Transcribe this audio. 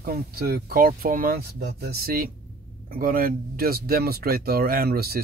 Welcome to carperformance.se. I'm gonna just demonstrate our Android system.